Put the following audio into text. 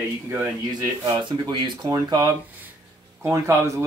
You can go ahead and use it. Some people use corn cob. Corn cob is a